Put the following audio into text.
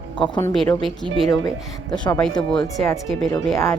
কখন বেরোবে, কি বেরোবে। তো সবাই তো বলছে আজকে বেরোবে। আর